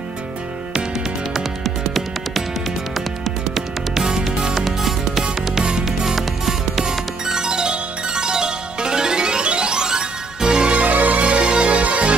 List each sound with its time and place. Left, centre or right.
1.3 s music: centre
3.5 s music: centre
5.2 s music: centre